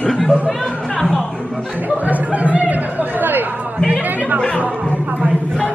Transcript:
这里。